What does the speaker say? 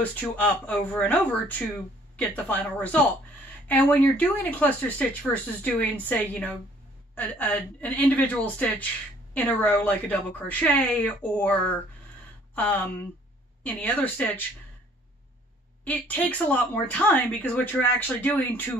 Those two up over and over to get the final result. And when you're doing a cluster stitch versus doing, say, you know, an individual stitch in a row like a double crochet or any other stitch, it takes a lot more time because what you're actually doing to